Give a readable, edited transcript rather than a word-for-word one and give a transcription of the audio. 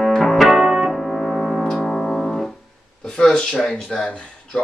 The first change then, drop